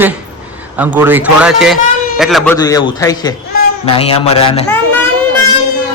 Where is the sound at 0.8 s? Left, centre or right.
Centre.